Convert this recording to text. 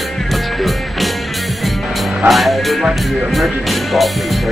Let's do it. I would like your emergency call, please, sir.